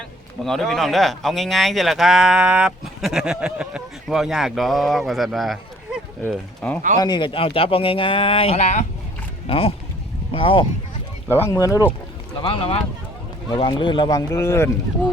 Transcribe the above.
มึงเอาด้วยพี่น้องเด้อเอาง่ายๆสิล่ะครับ ว่ายากดอกว่าสันว่า เออเอาอันนี้ก็เอาจับเอาง่าย เอาละ ๆเอา มาเอา ระวังมือนะลูก ระวังระวัง ระวังลื่นระวังลื่น